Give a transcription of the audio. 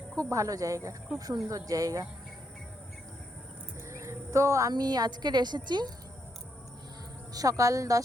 খুব ভালো জায়গা, খুব সুন্দর জায়গা। তো আমি আজকের এসেছি সকাল।